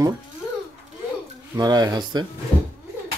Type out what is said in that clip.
¿No la dejaste?